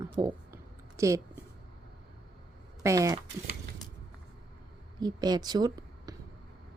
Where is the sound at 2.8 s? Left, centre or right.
Centre.